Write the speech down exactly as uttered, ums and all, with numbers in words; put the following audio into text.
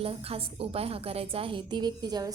खास उपाय हा करायचा आहे. ती व्यक्ती ज्यावेळेस.